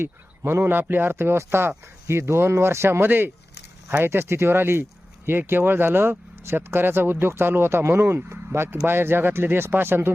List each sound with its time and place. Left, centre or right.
0.0 s speech: right
3.1 s speech: right